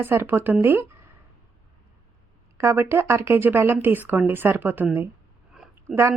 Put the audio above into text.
సరిపోతుంది. కాబట్టి అర కేజీ బెల్లం తీసుకోండి, సరిపోతుంది. దాన్ని.